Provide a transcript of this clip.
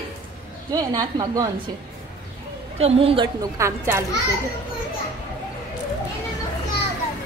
જો એના હાથમાં ગન છે. જો મુંગટનું કામ ચાલુ છે. જો.